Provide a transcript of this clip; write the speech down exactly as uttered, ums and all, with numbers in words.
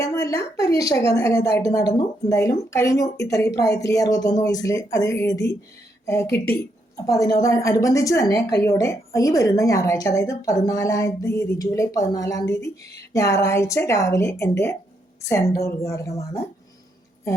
ഒന്നുമല്ല, പരീക്ഷ ഇതായിട്ട് നടന്നു. എന്തായാലും കഴിഞ്ഞു. ഇത്രയും പ്രായത്തിൽ, ഈ അറുപത്തൊന്ന് വയസ്സിൽ അത് എഴുതി കിട്ടി. അപ്പോൾ അതിനോട് അനുബന്ധിച്ച് തന്നെ കയ്യോടെ ഈ വരുന്ന ഞായറാഴ്ച, അതായത് പതിനാലാം തീയതി, ജൂലൈ പതിനാലാം തീയതി ഞായറാഴ്ച രാവിലെ എന്റെ സെൻറ്റർ ഉദ്ഘാടനമാണ്.